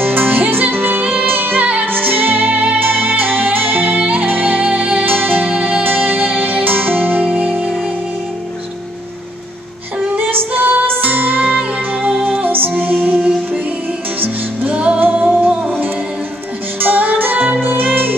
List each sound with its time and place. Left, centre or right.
0.0 s music: right
10.1 s music: right
14.2 s music: right
16.8 s music: right